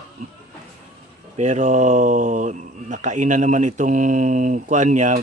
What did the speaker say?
Pero nakaina naman itong kuan niya.